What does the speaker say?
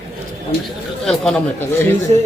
Elkon me ka.